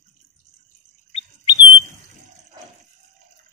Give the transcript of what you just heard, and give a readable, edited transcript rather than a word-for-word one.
(no speech)